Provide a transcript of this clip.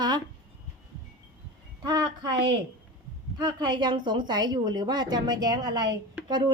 ถ้าใครยังสงสัยอยู่หรือว่าจะมาแย้งอะไรกรุ